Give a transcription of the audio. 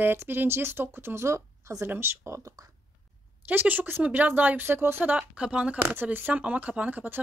Evet, birinci stok kutumuzu hazırlamış olduk. Keşke şu kısmı biraz daha yüksek olsa da kapağını kapatabilsem ama kapağını kapatamıyorum.